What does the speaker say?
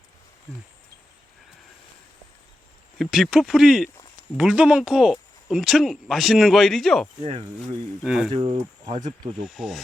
빅퍼플이 물도 많고 엄청 맛있는 과일이죠? 예, 이거 과즙도 좋고.